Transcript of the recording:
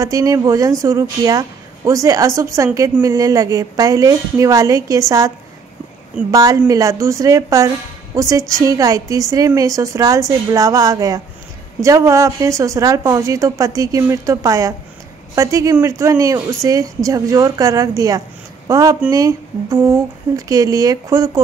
पति ने भोजन शुरू किया, उसे अशुभ संकेत मिलने लगे। पहले निवाले के साथ बाल मिला, दूसरे पर उसे छींक आई, तीसरे में ससुराल से बुलावा आ गया। जब वह अपने ससुराल पहुंची तो पति की मृत्यु पाया। पति की मृत्यु ने उसे झकझोर कर रख दिया। वह अपने भूल के लिए खुद को।